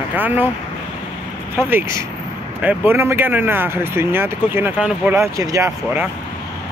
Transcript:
Να κάνω, θα δείξει. Μπορεί να μην κάνω ένα χριστουγεννιάτικο και να κάνω πολλά και διάφορα.